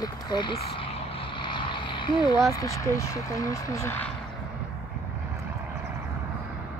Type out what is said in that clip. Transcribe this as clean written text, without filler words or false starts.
Электробус. Ну и ласточка еще, конечно же.